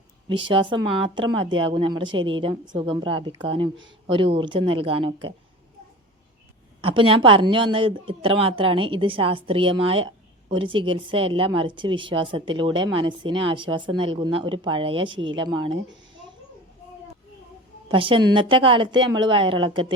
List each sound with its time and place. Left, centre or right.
0.3 s speech: right
6.8 s speech: right
17.8 s speech: right